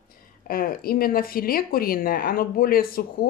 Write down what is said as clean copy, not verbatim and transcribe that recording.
Именно филе куриное, оно более сухое.